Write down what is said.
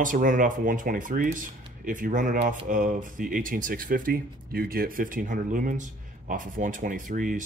Also run it off of 123s. If you run it off of the 18650, you get 1500 lumens. Off of 123s,